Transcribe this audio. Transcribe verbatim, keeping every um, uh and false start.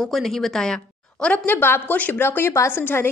को नहीं बताया और अपने बाप को और शिबरा को ये बात समझाने।